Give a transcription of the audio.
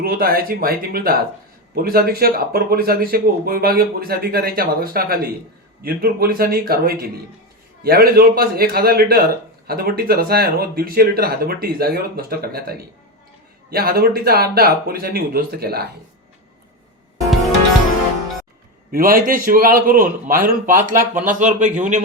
होता याची माहिती मिळताच पोलीस अधीक्षक, अप्पर पोलीस अधीक्षक व उपविभागीय पोलीस अधिकारी यांच्या मार्गदर्शनाखाली जिंतूर पोलिसांनी ही कारवाई केली. यावेळी जवळपास 1000 लिटर हातभट्टीचं रसायन व 150 लिटर हातभट्टी जागेवरच नष्ट करण्यात आली. या हातभट्टीचा अड्डा पोलिसांनी उद्ध्वस्त केला आहे. विवाहिते शिवगाळ करून माहेरून 5,50,000 रुपये घेऊन ये.